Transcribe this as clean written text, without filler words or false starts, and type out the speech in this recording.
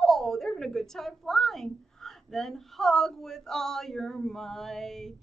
Oh, they're having a good time flying. Then hug with all your might.